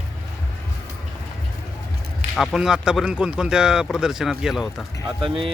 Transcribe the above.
आपण आत्तापर्यंत कोणकोणत्या प्रदर्शनात गेला होता? आता मी.